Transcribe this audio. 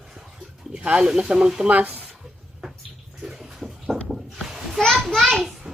Ihalo na sa Mang Tomas. Sarap, guys!